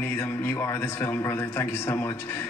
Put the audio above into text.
Needham, you are this film, brother. Thank you so much.